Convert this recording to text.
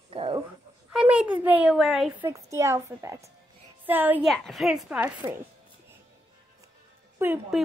Go. I made this video where I fixed the alphabet. So yeah, here's part 3. Boop, boop.